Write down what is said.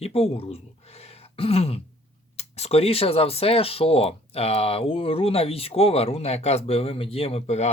І по Урузу. Скоріше за все, що руна військова, руна, яка з бойовими діями пов'язана.